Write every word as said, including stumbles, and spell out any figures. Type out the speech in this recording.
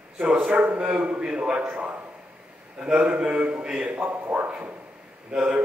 So a certain mode will be an electron. Another mode will be an up quark. Another